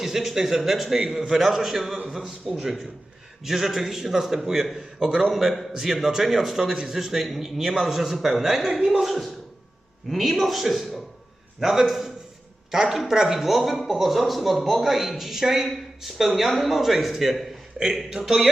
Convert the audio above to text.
Fizycznej, zewnętrznej wyraża się we współżyciu, gdzie rzeczywiście następuje ogromne zjednoczenie od strony fizycznej, niemalże zupełne, a jednak mimo wszystko, nawet w takim prawidłowym, pochodzącym od Boga i dzisiaj spełnianym małżeństwie, to